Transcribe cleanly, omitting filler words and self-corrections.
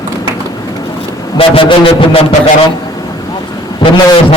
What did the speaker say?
నా పెద్దలు చెప్పిన దాని ప్రకారం చిన్న వయసు.